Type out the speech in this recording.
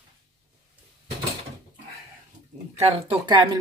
نكرطو كامل.